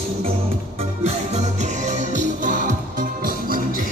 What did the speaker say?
来个电话，问问这。